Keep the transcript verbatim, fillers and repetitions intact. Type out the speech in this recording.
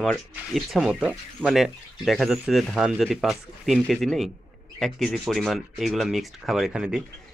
আমার ইচ্ছা মতো, মানে দেখা যাচ্ছে যে ধান যদি পাঁচ তিন কেজি নেই, এক কেজি পরিমাণ এইগুলো মিক্সড খাবার এখানে দিই।